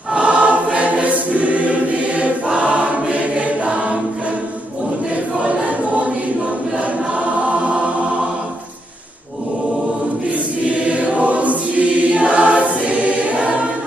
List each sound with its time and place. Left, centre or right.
0.1 s choir: right
5.4 s choir: right
7.4 s choir: right
10.7 s choir: right